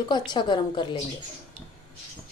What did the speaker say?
को अच्छा गरम कर लेंगे।